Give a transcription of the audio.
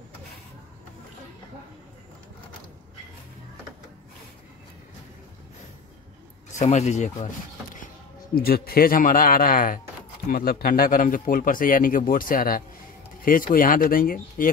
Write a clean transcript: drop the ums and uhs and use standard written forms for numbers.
समझ लीजिए एक बार, जो फेज हमारा आ रहा है, मतलब ठंडा गर्म जो पोल पर से यानी कि बोर्ड से आ रहा है, फेज को यहाँ दे देंगे। एक।